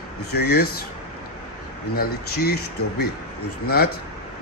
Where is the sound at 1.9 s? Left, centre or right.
Left.